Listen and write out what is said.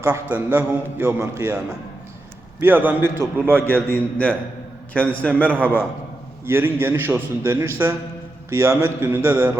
Kahten lehu yevmel kıyame. Bir adam bir topluluğa geldiğinde kendisine merhaba, yerin geniş olsun denirse kıyamet gününde de.